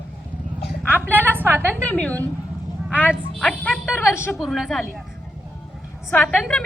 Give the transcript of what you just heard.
आपल्याला स्वातंत्र्य मिळून आज 78 वर्ष पूर्ण झाली. स्वातंत्र्य.